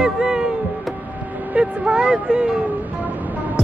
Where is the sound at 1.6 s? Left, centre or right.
Right.